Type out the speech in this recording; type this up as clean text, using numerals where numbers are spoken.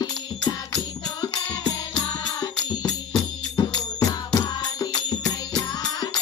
तभी तो कहलाती जोता वाली मैया।